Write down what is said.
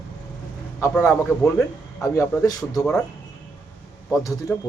আপনারা আমাকে বলবেন, আমি আপনাদের শুদ্ধ করার পদ্ধতিটা।